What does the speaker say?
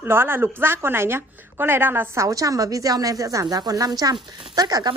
Nó là lục giác con này nhá. Con này đang là 600 và video hôm nay em sẽ giảm giá còn 500. Tất cả các